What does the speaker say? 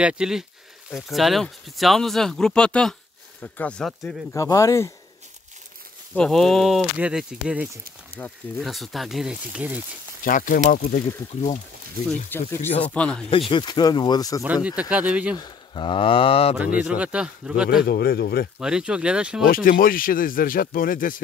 Приятели, специално за групата. Така, зад тебе. Габари. Охо, гледайте, гледайте. Зад тебе. Красота, гледайте, гледайте. Чакай малко да ги покривам. Чакай, че се спана. Да ги откривам, не мога да се спана. Мръдни така да видим. Мръдни другата, другата. Добре, добре, добре. Маринчо, гледаш ли? Още можеше да издържат поне 10.